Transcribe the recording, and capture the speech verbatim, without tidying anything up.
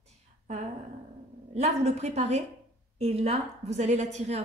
Euh, là, vous le préparez et là, vous allez l'attirer à